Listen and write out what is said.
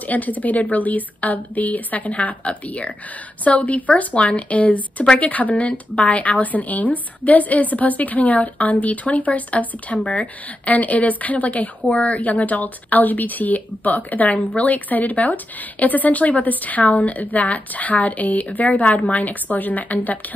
Anticipated release of the second half of the year. So the first one is To Break a Covenant by Allison Ames. This is supposed to be coming out on the 21st of September, and it is kind of like a horror young adult LGBT book that I'm really excited about. It's essentially about this town that had a very bad mine explosion that ended up